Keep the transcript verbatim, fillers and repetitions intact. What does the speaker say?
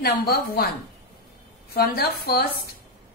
Number one. From the first.